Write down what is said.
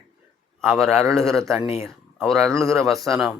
அவர் அருளுகிற தண்ணீர், அவர் அருளுகிற வசனம்.